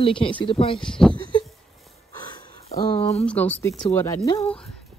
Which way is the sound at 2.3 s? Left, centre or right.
Centre.